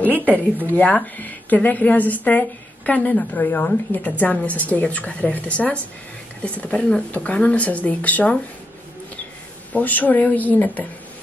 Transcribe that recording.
Καλύτερη δουλειά και δεν χρειάζεστε κανένα προϊόν για τα τζάμια σας και για τους καθρέφτες σας. Καθίστε εδώ πέρα να το κάνω να σας δείξω πόσο ωραίο γίνεται.